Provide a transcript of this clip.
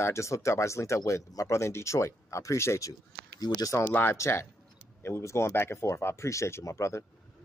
I just hooked up. I just linked up with my brother in Detroit. I appreciate you. You were just on live chat, and we was going back and forth. I appreciate you, my brother.